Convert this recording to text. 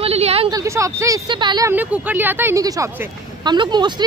वाले लिया है अंकल की शॉप से। इससे पहले हमने कुकर लिया था इन्हीं की शॉप से। हम लोग मोस्टली।